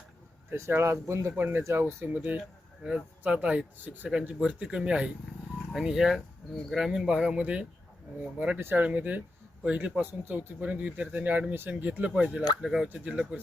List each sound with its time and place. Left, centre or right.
0.8 s speech: right
1.4 s speech: right
2.0 s speech: right
8.5 s speech: right
10.0 s speech: right
12.6 s speech: centre